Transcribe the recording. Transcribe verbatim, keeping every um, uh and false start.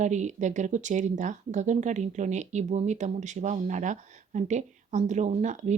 గాడి దగ్గరకు చేరిందా? గగన్ గాడి ఇంట్లోనే ఈ భూమి తమ్ముడు శివ ఉన్నాడా? అంటే అందులో ఉన్న.